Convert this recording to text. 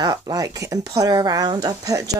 Up like and potter around. I put John.